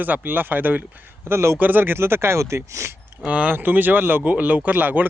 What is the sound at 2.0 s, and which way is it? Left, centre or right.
Speech, right.